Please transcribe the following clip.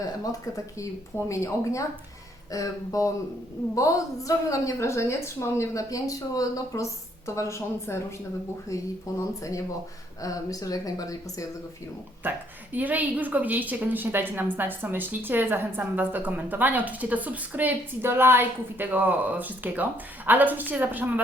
Emotkę, taki płomień ognia, bo zrobił na mnie wrażenie, trzymał mnie w napięciu, no plus towarzyszące różne wybuchy i płonące niebo. Myślę, że jak najbardziej pasuje do tego filmu. Tak. Jeżeli już go widzieliście, koniecznie dajcie nam znać, co myślicie. Zachęcamy Was do komentowania, oczywiście do subskrypcji, do lajków i tego wszystkiego. Ale oczywiście zapraszamy Was